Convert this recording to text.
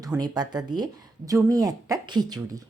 ধনে পাতা দিয়ে জমিয়ে একটা খিচুড়ি।